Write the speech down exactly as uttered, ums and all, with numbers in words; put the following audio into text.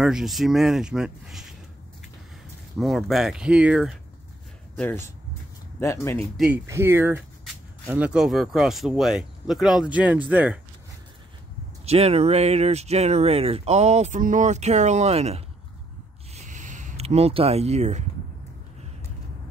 Emergency management. More back here. There's that many deep here. And look over across the way. Look at all the gens there. Generators, generators, all from North Carolina. Multi-year.